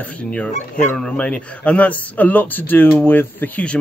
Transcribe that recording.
In Europe, here in Romania, and that's a lot to do with the huge